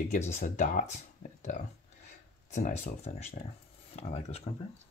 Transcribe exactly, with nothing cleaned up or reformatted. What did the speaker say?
It gives us a dot. It, uh, it's a nice little finish there. I like this crimper.